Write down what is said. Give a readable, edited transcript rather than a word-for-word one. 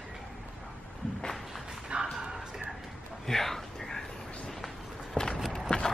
No, let's get out of here. Yeah. They're gonna think we're.